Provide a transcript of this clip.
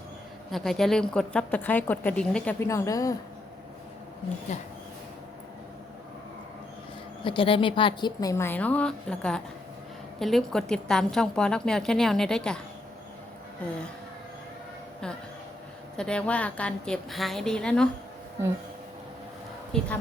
แล้วก็อย่าลืมกด Subscribe กดกระดิ่งด้วยจ้ะพี่น้องเด้อ นี่จ้ะ ก็จะได้ไม่พลาดคลิปใหม่ๆเนาะแล้วก็ อย่าลืมกดติดตามช่องปอรักแมว Channel เนี่ยด้วยจ้ะ เออ อ่ะ แสดงว่าอาการเจ็บหายดีแล้วเนาะ ที่ทำ